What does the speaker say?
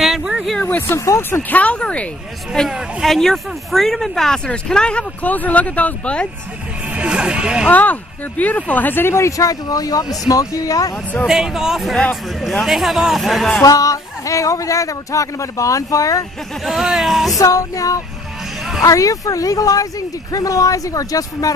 And we're here with some folks from Calgary. Yes, we are. And you're from Freedom Ambassadors. Can I have a closer look at those buds? Oh, they're beautiful. Has anybody tried to roll you up and smoke you yet? Not so They've offered. Yeah. They have offered. Well, hey, over there they were talking about a bonfire. Oh, yeah. So now, are you for legalizing, decriminalizing, or just for medical?